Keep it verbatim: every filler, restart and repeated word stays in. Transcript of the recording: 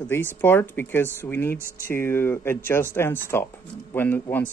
This part, because we need to adjust and stop when once.